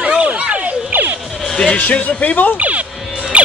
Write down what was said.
Did you shoot some people?